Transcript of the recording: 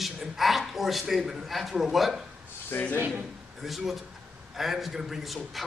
An act or a statement? An act or a what? Statement. And this is what Anne is going to bring in so powerful.